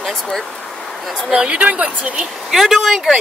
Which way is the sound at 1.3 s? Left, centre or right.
Right.